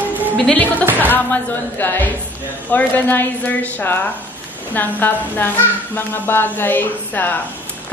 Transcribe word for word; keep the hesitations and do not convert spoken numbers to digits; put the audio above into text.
Binili ko to sa Amazon, guys. Organizer siya ng cup ng mga bagay sa